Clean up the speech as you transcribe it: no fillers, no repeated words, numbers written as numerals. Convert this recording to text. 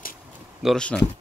ধরস না।